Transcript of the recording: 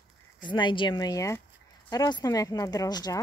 Znajdziemy je. Rosną jak na drożdżach.